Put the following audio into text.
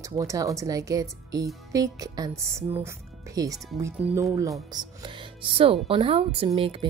Water until I get a thick and smooth paste with no lumps. So on how to make